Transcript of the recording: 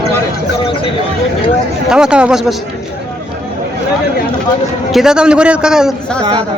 थांबा थांबा, बस बस. किती दातामध्ये गोरे आहेत काका?